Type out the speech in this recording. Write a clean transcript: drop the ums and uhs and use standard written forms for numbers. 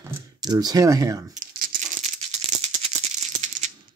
Here's Hanahan.